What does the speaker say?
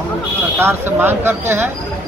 सरकार से मांग करते हैं।